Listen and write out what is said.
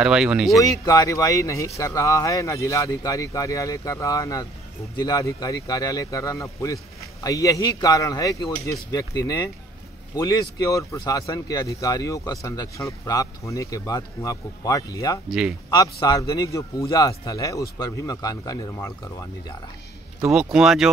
कार्रवाई होनी चाहिए। कोई कार्रवाई नहीं कर रहा है, ना जिलाधिकारी कार्यालय कर रहा है, ना उप जिलाधिकारी कार्यालय कर रहा, ना पुलिस। यही कारण है कि वो जिस व्यक्ति ने पुलिस के और प्रशासन के अधिकारियों का संरक्षण प्राप्त होने के बाद कुआं को पाट लिया जी, अब सार्वजनिक जो पूजा स्थल है उस पर भी मकान का निर्माण करवाने जा रहा है। तो वो कुआं जो।